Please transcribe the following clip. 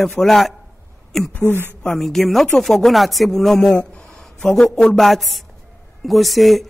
Fɔ lɛ a impruv pan mi gem. Nɔto fɔ go na tebul nɔmɔ, fɔ go ol bat, go se